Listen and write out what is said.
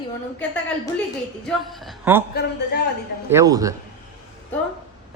હું કેતા કાલ ભૂલી ગઈ હતી જો. હું કરમ તો જવા દીધા. એવું છે. તો.